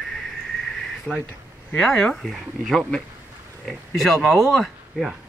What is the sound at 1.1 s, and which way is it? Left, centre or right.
Speech, centre.